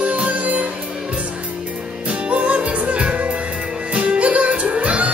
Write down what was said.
Warnings now, you're going to.